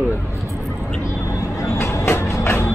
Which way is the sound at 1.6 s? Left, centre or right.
Left.